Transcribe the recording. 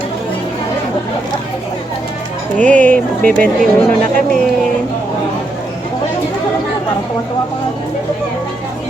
Hey, magbe-21 na kami. Parang tuwa-tuwa pa nga.